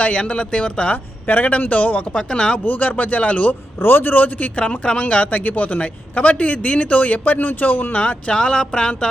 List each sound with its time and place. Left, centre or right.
0.0 s a man's voice: left
2.1 s a sound: centre
2.6 s speech: left
3.8 s a man's voice: left
7.9 s a man's voice: left
8.4 s a sound: centre